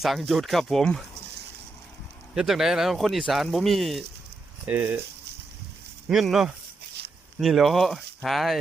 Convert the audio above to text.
สั่งหยุดครับผม เฮ็ดจังไดนะคนอีสานบ่มี เงินเนาะ นี่แหล้วหา